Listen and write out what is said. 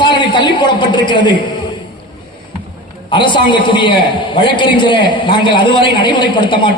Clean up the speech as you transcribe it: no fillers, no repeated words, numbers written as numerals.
விசாரணை தள்ளி போடப்பட்டிருக்கிறது. அரசாங்கத்துடைய வழக்கறிஞரை நாங்கள் அதுவரை நடைமுறைப்படுத்த மாட்டோம்.